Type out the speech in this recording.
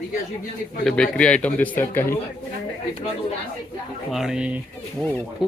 इकडे bakery item दिसत आहेत काही आणि हो, खूप.